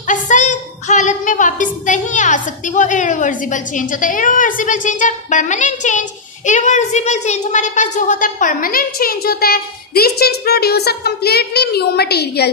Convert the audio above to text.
असल हालत में वापस नहीं आ सकती, वो इरिवर्सिबल चेंज होता है। Irreversible change और permanent change. Irreversible change हमारे पास जो होता है परमानेंट चेंज होता है। This change produce a completely new material.